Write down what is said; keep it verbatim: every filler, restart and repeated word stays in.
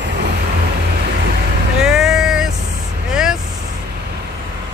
S S.